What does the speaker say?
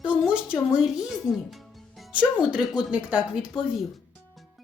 Тому що ми різні. Чому трикутник так відповів?